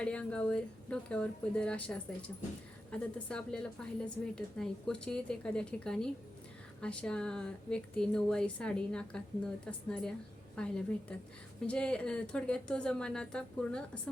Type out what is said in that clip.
साडी अंगावर, डोक्यावर पदर अशा असायच्या. आता तसं आपल्याला पाहायलाच भेटत नाही. क्वचित एखाद्या ठिकाणी अशा व्यक्ती नऊवारी साडी, नाकात नथ असणाऱ्या पाहायला भेटतात. म्हणजे थोडक्यात तो जमाना आता पूर्ण.